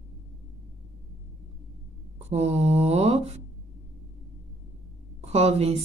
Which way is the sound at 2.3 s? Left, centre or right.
Right.